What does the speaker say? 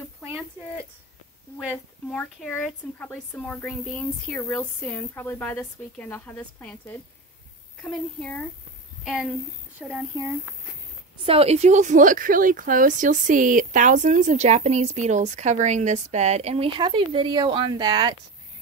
Plant it with more carrots and probably some more green beans here real soon. Probably by this weekend I'll have this planted. Come in here and show down here. So if you'll look really close, you'll see thousands of Japanese beetles covering this bed, and we have a video on that.